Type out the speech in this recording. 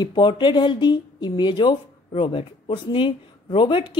Portrayed healthy image of Robert. उसने Robert की।